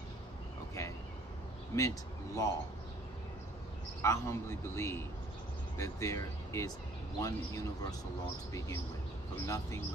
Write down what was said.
Okay, meant law. I humbly believe that there is one universal law to begin with. From nothing.